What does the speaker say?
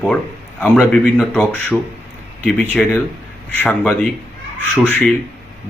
পর আমরা বিভিন্ন talk show, TV channel, সাংবাদিক, সুশীল।